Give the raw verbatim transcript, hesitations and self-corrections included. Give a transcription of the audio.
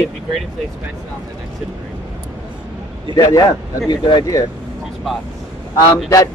It'd be great if they spent it on the next iteration. Yeah, yeah, that'd be a good idea. Two spots. Um, that.